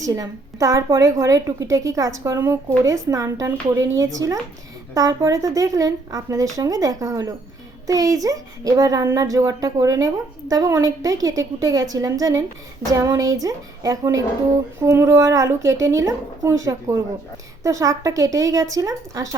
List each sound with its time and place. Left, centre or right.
0.0 s a woman's voice: right